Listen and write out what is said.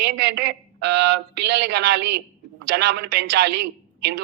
ఏంటంటే పిల్లల్ని కనాలి, జనాభాని పెంచాలి. హిందూ.